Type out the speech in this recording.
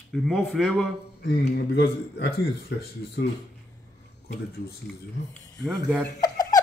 With more flavor. Because I think it's fresh. It's still got the juices, you know. You know that.